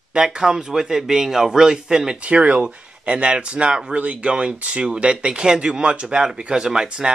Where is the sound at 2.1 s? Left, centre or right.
Right.